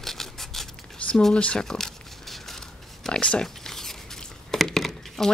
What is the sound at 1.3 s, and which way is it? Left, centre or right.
Speech, left.